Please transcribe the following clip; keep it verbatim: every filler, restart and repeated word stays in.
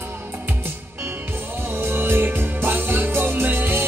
Vuoi, parla con me.